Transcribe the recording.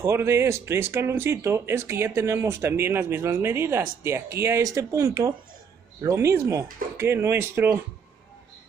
Mejor de este escaloncito es que ya tenemos también las mismas medidas. De aquí a este punto, lo mismo que nuestro.